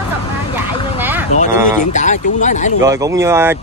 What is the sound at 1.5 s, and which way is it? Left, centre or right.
Speech, centre.